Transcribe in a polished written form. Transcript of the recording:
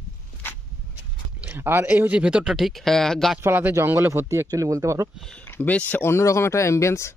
আর এই হচ্ছে ভেতরটা, ঠিক গাছপালাতে জঙ্গলে ভর্তি অ্যাকচুয়ালি বলতে পারো। বেশ অন্যরকম একটা অ্যাম্বিয়েন্স।